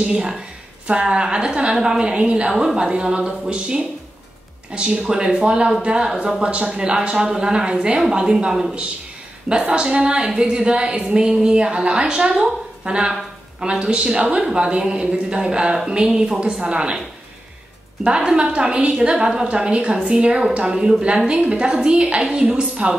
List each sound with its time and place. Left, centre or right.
0.0 s a woman's voice: right
2.5 s a woman's voice: centre
18.0 s a woman's voice: centre